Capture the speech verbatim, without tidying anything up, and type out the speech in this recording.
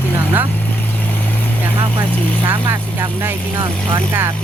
พี่น้องเนาะ เดี๋ยวเฮาก็สิสามารถสิดำได้พี่น้องถอนกล้า